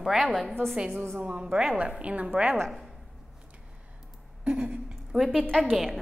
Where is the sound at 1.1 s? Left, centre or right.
Right.